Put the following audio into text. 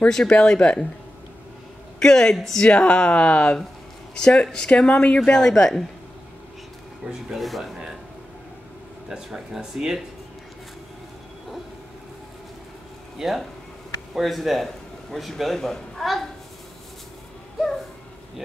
Where's your belly button? Good job. Show mommy your belly button. Where's your belly button at? That's right. Can I see it? Yeah? Where is it at? Where's your belly button?